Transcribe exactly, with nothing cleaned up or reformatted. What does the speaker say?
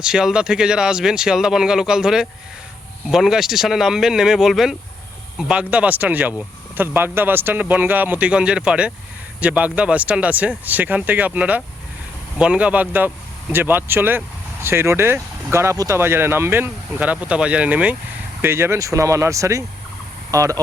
শিয়ালদা থেকে যারা আসবেন, শিয়ালদা বনগাঁ লোকাল ধরে বনগাঁ স্টেশনে নামবেন, নেমে বলবেন বাগদা বাসস্ট্যান্ড যাব। অর্থাৎ বাগদা বাসস্ট্যান্ড, বনগাঁ মতিগঞ্জের পাড়ে যে বাগদা বাসস্ট্যান্ড আছে, সেখান থেকে আপনারা বনগাঁ বাগদা যে বাস চলে সেই রোডে গাড়াপুতা বাজারে নামবেন। গাড়াপুতা বাজারে নেমেই পেয়ে যাবেন সোনামা নার্সারি। আর।